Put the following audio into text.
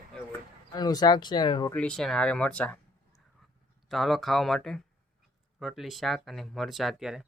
એવું. આનું શાક છે અને રોટલી છે અને હારે મરચાં. તો હાલો ખાવા માટે રોટલી, શાક અને મરચાં અત્યારે.